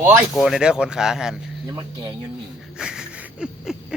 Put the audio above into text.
โอ้ย โกนเด้อขนขาหัน ยังมาแกงอยู่นี่